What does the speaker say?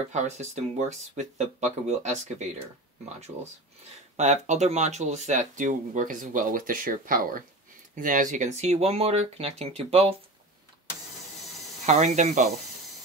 Power system works with the bucket wheel excavator modules. But I have other modules that do work as well with the Sheerpower. And then as you can see, one motor connecting to both, powering them both.